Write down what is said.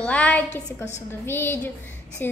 Like se gostou do vídeo, se